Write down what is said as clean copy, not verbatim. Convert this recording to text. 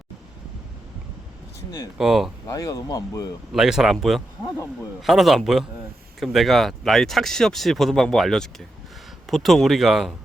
코치님, 어. lie가 너무 안 보여요. lie가 잘 안 보여? 하나도 안 보여요. 하나도 안 보여? 네. 그럼 내가 lie 착시 없이 보는 방법 알려줄게. 보통 우리가